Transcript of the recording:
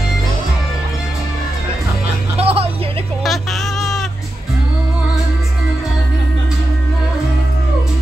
Oh, unicorn.